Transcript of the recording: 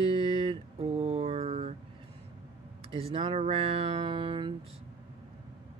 Or is not around.